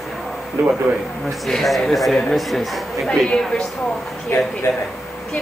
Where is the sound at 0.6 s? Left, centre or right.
Right.